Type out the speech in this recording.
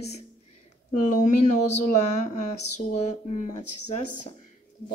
Luminoso lá a sua matização.